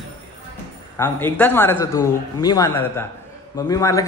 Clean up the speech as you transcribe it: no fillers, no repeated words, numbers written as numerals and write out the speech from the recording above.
हा, एकदाच मारायचं तू, मी मारणार आता. मग मी मारला.